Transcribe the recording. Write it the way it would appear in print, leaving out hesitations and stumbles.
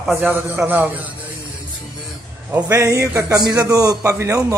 Rapaziada do canal. Ó o velhinho com a camisa do Pavilhão.